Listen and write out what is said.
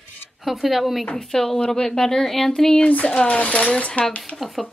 Hopefully that will make me feel a little bit better. Anthony's brothers have a football.